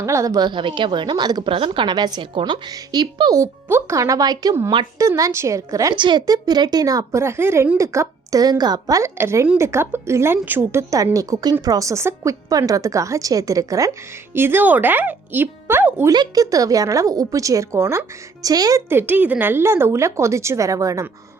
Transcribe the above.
அதை வேக வைக்க வேணும். அதுக்கு பிறகு தான் கணவாய் சேர்க்கணும். இப்போ உப்பு கணவாய்க்கு மட்டும்தான் சேர்க்கிறேன். சேர்த்து பிரட்டினா பிறகு 2 கப் தேங்காய் பால், 2 கப் இளஞ்சூட்டு தண்ணி குக்கிங் ப்ராசஸை குவிக் பண்ணுறதுக்காக சேர்த்துருக்கிறேன். இதோட இப்போ உலைக்கு தேவையான அளவு உப்பு சேர்க்கணும். சேர்த்துட்டு இது நல்லா அந்த உலை கொதிச்சு வர வேணும்.